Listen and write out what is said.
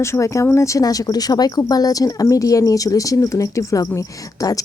সবাই কেমন আছেন? আশা করি সবাই খুব ভালো আছেন। আমি রিয়া নিয়ে চলে এসেছি নতুন একটি ভ্লগ নিয়ে। তো আজকে